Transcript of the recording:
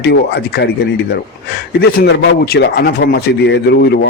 ಅಧಿಕಾರಿಗೆ ನೀಡಿದರು. ಇದೇ ಸಂದರ್ಭ ಉಚ್ಚಿಲ ಅನಫ ಮಸೀದಿಯ ಎದುರು ಇರುವ.